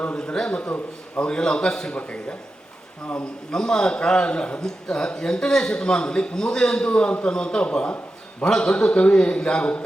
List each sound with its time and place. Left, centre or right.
0.0 s a man's voice: left
0.7 s a man's voice: left
1.3 s a man's voice: centre